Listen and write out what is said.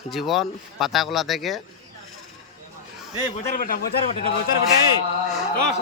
জীবন পাতাকোলা থেকে। এই বচার বেটা, বচার বেটা, বচার বেটা।